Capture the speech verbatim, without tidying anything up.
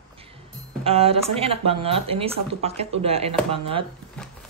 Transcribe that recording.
Uh, rasanya enak banget. Ini satu paket udah enak banget.